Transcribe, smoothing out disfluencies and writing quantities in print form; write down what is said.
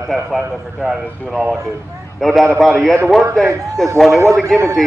I had a flat left tire, I was doing all I could. No doubt about it. You had to work this one. It wasn't given to you.